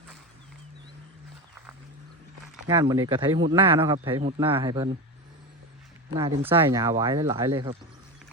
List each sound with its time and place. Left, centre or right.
2.6 s speech: centre
6.4 s speech: centre